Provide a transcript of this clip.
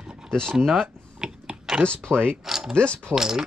This nut, this plate, this plate.